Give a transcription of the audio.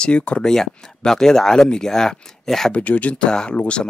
Sii kordhayaan baaqyada caalamiga ah ee xabajoojinta lagu.